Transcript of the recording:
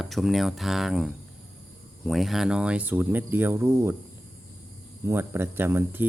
ชมแนวทาง หวยฮานอยสูตรเม็ดเดียวรูด งวดประจำวันที